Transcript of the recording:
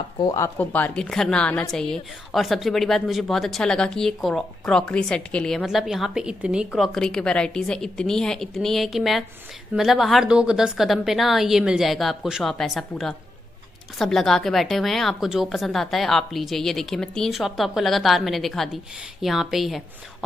आपको बार्गेन करना आना चाहिए। और सबसे बड़ी बात मुझे बहुत अच्छा लगा कि ये क्रॉकरी सेट के लिए, मतलब यहाँ पे इतनी क्रॉकरी की वैरायटीज़ है, इतनी है, इतनी है कि मैं मतलब हर 2-10 कदम पे ना ये मिल जाएगा आपको शॉप, ऐसा पूरा सब लगा के बैठे हुए हैं, आपको जो पसंद आता है आप लीजिए। ये देखिए मैं 3 शॉप तो आपको लगातार मैंने दिखा दी, यहाँ पे ही है।